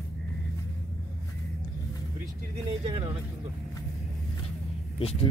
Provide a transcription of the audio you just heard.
বৃষ্টির দিনে এই জায়গাটা অনেক সুন্দর। বৃষ্টির।